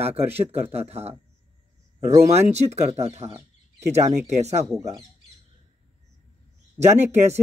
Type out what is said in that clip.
आकर्षित करता था, रोमांचित करता था कि जाने कैसा होगा, जाने कैसे।